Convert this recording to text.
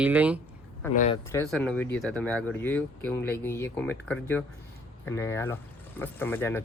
લઈ. અને થ્રેસરનો વિડીયો તો તમે આગળ જોયું, કેવું લાગ્યું એ કોમેન્ટ કરજો. અને હાલો, મસ્ત મજાનો.